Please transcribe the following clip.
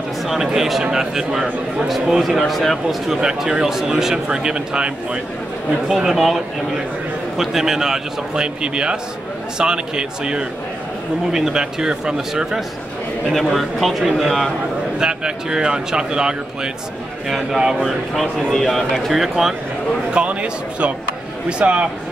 The sonication method, where we're exposing our samples to a bacterial solution for a given time point. We pull them out and we put them in just a plain PBS, sonicate, so you're removing the bacteria from the surface, and then we're culturing that bacteria on chocolate agar plates, and we're counting the bacteria colonies. So we saw